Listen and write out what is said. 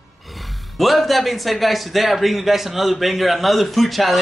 With that being said, guys, today I bring you guys another banger, another food challenge.